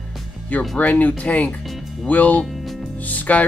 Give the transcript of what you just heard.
Your brand new tank will skyrocket.